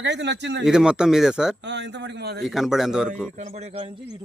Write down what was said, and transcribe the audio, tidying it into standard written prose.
నాకైతే నచ్చిందండి. ఇది మొత్తం మీదే సార్? ఇంత మటుకు మాదే. ఈ కనపడేంత వరకు. ఈ కనపడే కాడ నుంచి ఇటు.